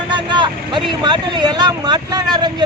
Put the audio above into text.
మరి ఈ మాటలు ఎలా మాట్లాడారని.